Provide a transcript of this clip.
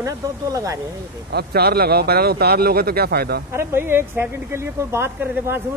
दो दो लगा रहे हैं ये। आप चार लगाओ, पहले अगर उतार लोगे तो क्या फायदा। अरे भाई एक सेकंड के लिए कोई बात कर रहे थे।